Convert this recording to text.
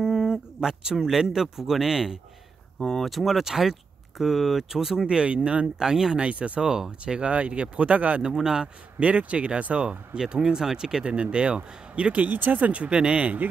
맞춤랜드 부근에 정말로 잘 조성되어 있는 땅이 하나 있어서 제가 이렇게 보다가 너무나 매력적이라서 이제 동영상을 찍게 됐는데요. 이렇게 2차선 주변에 여기